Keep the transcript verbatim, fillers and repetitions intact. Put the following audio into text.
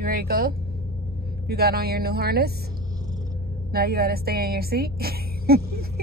You ready to go? You got on your new harness? Now you gotta stay in your seat.